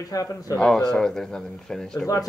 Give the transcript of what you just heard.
Happened. So oh, so there's nothing finished. There's lots.